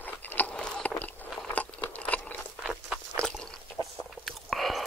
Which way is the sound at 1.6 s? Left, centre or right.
Left.